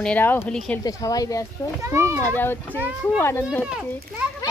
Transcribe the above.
বোনেরাও হোলি খেলতে সবাই ব্যস্ত, খুব মজা হচ্ছে, খুব আনন্দ হচ্ছে।